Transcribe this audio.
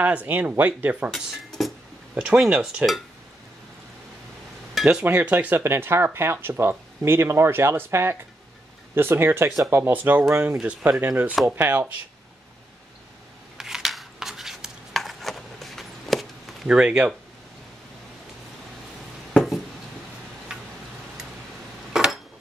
And weight difference between those two. This one here takes up an entire pouch of a medium and large Alice pack. This one here takes up almost no room. You just put it into this little pouch. You're ready to go.